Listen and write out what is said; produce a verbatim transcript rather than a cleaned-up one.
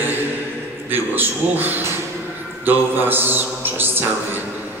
Było słów do Was przez cały.